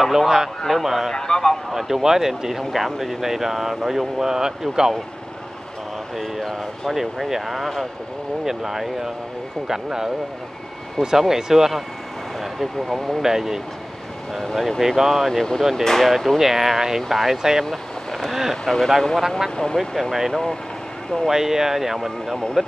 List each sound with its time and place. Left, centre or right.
0.0 s speech: centre
1.1 s a man's voice: centre
1.7 s speech: centre
6.9 s speech: centre
12.5 s speech: centre
13.2 s speech: centre
17.6 s vehicle: centre
18.7 s speech: centre
19.5 s speech: centre
19.8 s speech: centre